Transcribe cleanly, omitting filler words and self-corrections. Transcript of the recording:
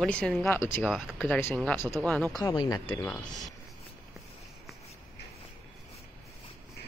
り線が内側、下り線が外側のカーブになっております。